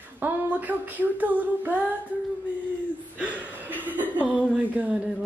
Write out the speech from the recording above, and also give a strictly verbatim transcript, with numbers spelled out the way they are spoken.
Oh, look how cute the little bathroom is. Oh my god, I love